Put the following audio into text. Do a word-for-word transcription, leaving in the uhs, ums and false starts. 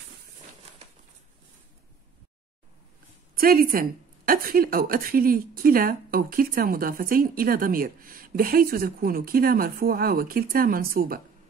ثالثا، أدخل أو أدخلي كلا أو كلتا مضافتين إلى ضمير بحيث تكون كلا مرفوعة وكلتا منصوبة.